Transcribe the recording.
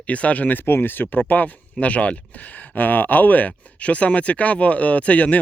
І саджанець повністю пропав, на жаль. Але, що саме цікаво, це я не